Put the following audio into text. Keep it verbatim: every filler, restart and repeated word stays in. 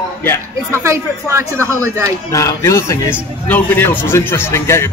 Yeah. It's my favourite flight of the holiday. Now, the other thing is, nobody else was interested in getting.